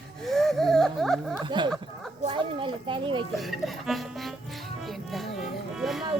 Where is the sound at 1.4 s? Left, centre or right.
Centre.